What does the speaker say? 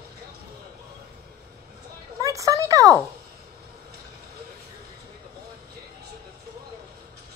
Where'd Sonny go?